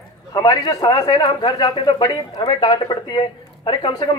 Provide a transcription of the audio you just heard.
हमारी जो सांस है ना, हम घर जाते हैं तो बड़ी हमें डांट पड़ती है, अरे कम से कम।